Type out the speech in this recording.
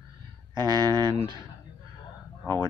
And I would